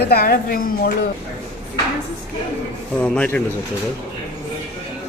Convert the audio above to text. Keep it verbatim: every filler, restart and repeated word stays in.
താഴെ ഫ്രെയിം, മുകളിൽ. അത് നന്നായിട്ടുണ്ട് സത്യം. അത്.